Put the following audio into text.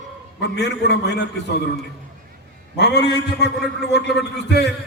మరి నేను కూడా మైనార్టీ సోదరుణ్ణి. మామూలుగా అయితే మాకు ఉన్నటువంటి ఓట్ల బట్టి చూస్తే